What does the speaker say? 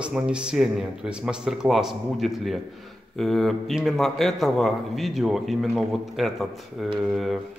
Нанесения, то есть мастер-класс будет ли. Именно этого видео, именно вот этот.